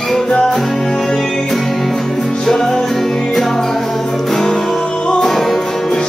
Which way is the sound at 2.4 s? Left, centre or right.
Centre.